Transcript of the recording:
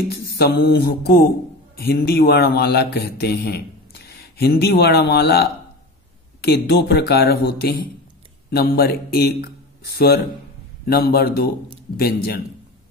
समूह को हिंदी वर्णमाला कहते हैं। हिंदी वर्णमाला के दो प्रकार होते हैं, नंबर 1 स्वर, नंबर 2 व्यंजन।